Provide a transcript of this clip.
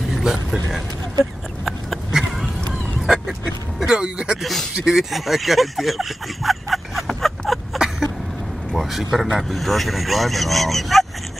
You laughing at? No, you got this shit in my goddamn face. Well, she better not be drinking and driving on.